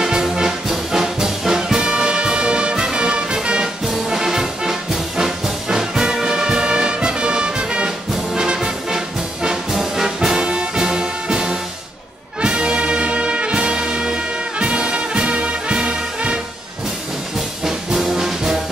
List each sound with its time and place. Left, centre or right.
0.0 s music: centre
12.4 s brass instrument: right
17.6 s music: centre